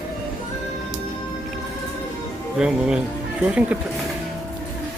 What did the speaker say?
이건 보면 쇼생크.